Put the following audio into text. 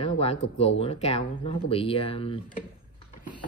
Nó qua cái cục gù nó cao, nó không có bị.